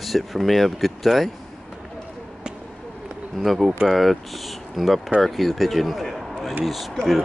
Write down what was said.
That's it from me. Have a good day. Love all birds. Love Perky the pigeon. He's beautiful.